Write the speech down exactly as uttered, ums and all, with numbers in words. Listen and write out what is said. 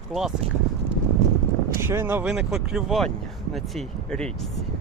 Класика. Щойно виникло клювання на цій річці.